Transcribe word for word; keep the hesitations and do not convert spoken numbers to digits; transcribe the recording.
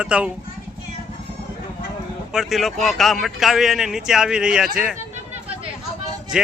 બતાવું. ઉપરથી લોકો કામ અટકાવી અને નીચે આવી રહ્યા છે. જે.